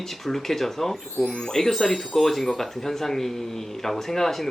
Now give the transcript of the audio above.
불룩해져서 조금 애교살이 두꺼워진 것 같은 현상이라고 생각하시는